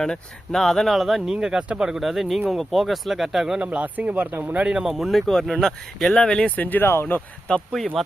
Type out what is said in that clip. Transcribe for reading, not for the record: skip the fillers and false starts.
நான் அதனால தான் நீங்கள் கஷ்டப்படக்கூடாது, நீங்கள் உங்கள் ஃபோக்கஸில் கரெக்டாக இருக்கணும். நம்மளை அசிங்கப்படுத்த முன்னாடி நம்ம முன்னுக்கு வரணும்னா எல்லா வேலையும் செஞ்சு தான் ஆகணும். தப்பு.